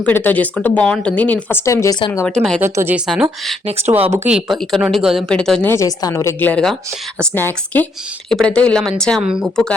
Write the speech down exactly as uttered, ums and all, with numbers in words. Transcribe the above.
పిండితో చేసుకుంటే బాగుంటుంది. నేను ఫస్ట్ టైం చేశాను కాబట్టి మైదాతో చేశాను. నెక్స్ట్ బాబుకి ఇక్కడ నుండి గోధుమ పిండితోనే చేస్తాను రెగ్యులర్గా స్నాక్స్కి. ఇప్పుడైతే ఇలా మంచిగా ఉప్పు.